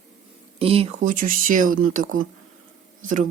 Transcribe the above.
І хочу ще одну таку зробити.